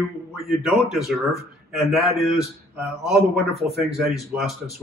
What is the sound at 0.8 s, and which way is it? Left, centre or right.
Speech, centre.